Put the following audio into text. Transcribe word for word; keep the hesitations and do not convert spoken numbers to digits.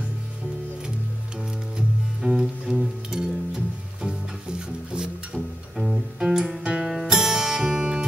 (no speech)